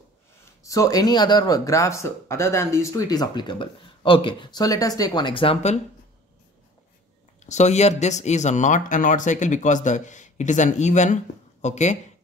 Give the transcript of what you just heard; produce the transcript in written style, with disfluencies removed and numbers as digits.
So any other graphs other than these two, it is applicable. Okay, so let us take one example. So here this is not an odd cycle because it is an even, okay.